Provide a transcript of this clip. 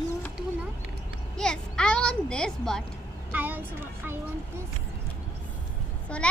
You too, no? Yes, I want this, but I want this. So.